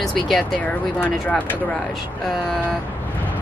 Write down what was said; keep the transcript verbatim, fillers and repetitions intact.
As we get there, we want to drop a garage. Uh...